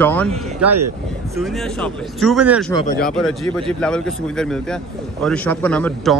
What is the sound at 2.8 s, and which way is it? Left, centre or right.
Speech, left.